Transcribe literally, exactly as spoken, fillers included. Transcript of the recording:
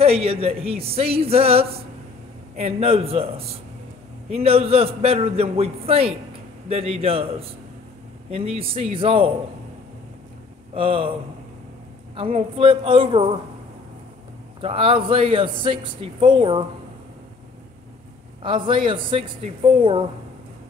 Tell you that He sees us and knows us. He knows us better than we think that He does. And He sees all. Uh, I'm gonna flip over to Isaiah sixty-four. Isaiah sixty-four.